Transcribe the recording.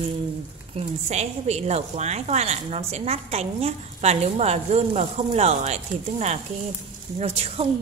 sẽ bị lở quá ấy các bạn ạ, nó sẽ nát cánh nhá. Và nếu mà dơn mà không lở ấy, thì tức là cái nó không.